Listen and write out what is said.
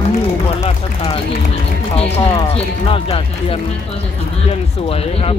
อุบลราชธานีเขาก็นอกจากเทียนสวยครับ